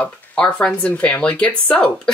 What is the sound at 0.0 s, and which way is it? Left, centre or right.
Speech, centre.